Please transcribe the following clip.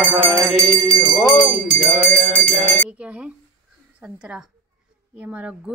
हरे ओम जय जय। ये क्या है? संतरा। ये हमारा गुड़।